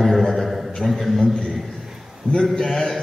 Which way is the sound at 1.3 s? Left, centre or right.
Centre.